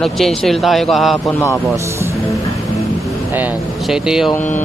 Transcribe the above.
Nag-change oil tayo kahapon mga boss. Ayan. So ito yung